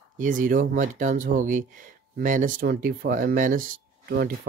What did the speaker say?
ये ज़ीरो हमारी टर्म्स होगी, -25 -25।